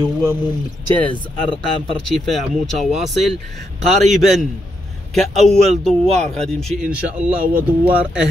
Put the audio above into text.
هو ممتاز، أرقام في ارتفاع متواصل. قريبا كأول دوار غادي يمشي ان شاء الله هو دوار.